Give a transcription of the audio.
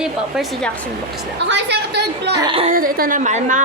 Hindi po, Percy Jackson books lang. Okay, sa third floor. Ito naman, mga